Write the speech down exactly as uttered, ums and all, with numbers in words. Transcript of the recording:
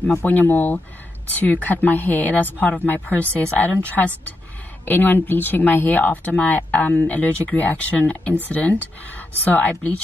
Maponya Mall to cut my hair. That's part of my process. I don't trust anyone bleaching my hair after my um, allergic reaction incident. So I bleach.